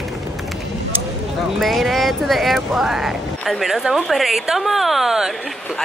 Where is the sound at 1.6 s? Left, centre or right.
Centre.